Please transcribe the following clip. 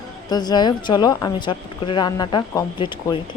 তো যাই হোক, চলো আমি চটপট করে রান্নাটা কমপ্লিট করি।